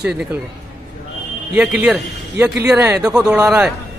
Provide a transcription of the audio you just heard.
निकल गए। ये क्लियर है, ये क्लियर है, देखो दौड़ा रहा है।